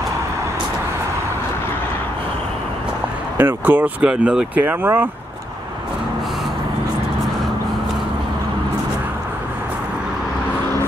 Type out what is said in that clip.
And of course, got another camera.